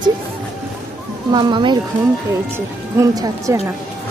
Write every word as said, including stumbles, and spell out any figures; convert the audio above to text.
মাম্মামের ঘুম পেয়েছে, ঘুম ছাড়ছে না।